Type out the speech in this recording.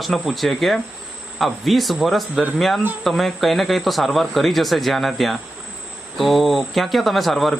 પ્રશ્ન પૂછીએ કે આ 20 વર્ષ દરમિયાન તમે કંઈ ને કંઈ તો સારવાર કરી જશે જ્યાં ને ત્યાં, તો ક્યાં ક્યાં તમે સારવાર?